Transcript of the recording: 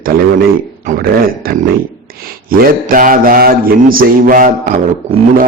தலைவனை அவரை தன்னை ஏத்தாதார் என் செய்வார். அவரை கும்பிட.